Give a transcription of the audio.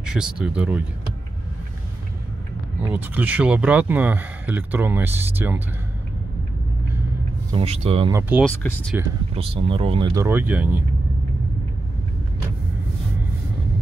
Чистые дороги. Вот, включил обратно электронные ассистенты, потому что на плоскости, просто на ровной дороге они.